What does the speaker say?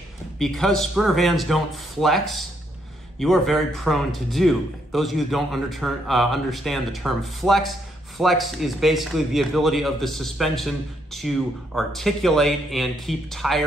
Because Sprinter vans don't flex, you are very prone to do. Those of you who don't understand the term flex, flex is basically the ability of the suspension to articulate and keep